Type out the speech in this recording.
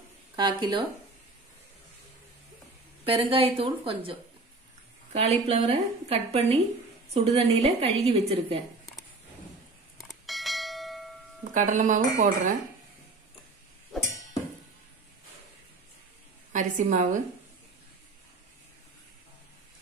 1/4 kilo, பெருங்காயத்தூள் கொஞ்சம். காலிஃப்ளவரை கட் பண்ணி சுடுதண்ணியில் கழுகி வச்சிருக்கேன். கடலை மாவு போடுறேன், அரிசி மாவு.